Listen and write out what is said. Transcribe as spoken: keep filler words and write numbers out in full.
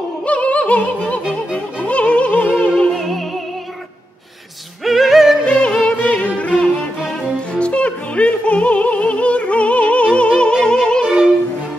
Svennami il drago, sfogo il furor.